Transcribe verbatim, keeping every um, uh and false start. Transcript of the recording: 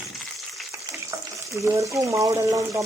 ఇది వరకు మామిడి అల్లం.